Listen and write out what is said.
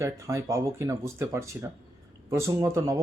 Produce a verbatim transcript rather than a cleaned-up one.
ঠাঁই পাবো কিনা বুঝতে পারছি না। প্রসঙ্গত নব।